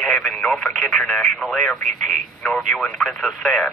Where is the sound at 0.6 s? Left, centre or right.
Centre.